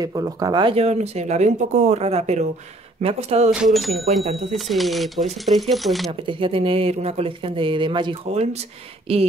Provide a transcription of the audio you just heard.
Por los caballos, no sé, la veo un poco rara, pero me ha costado 2,50 euros. Entonces, por ese precio, pues me apetecía tener una colección de Maggie Holmes. Y